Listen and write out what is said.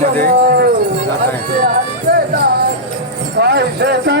मध्ये जात आहे.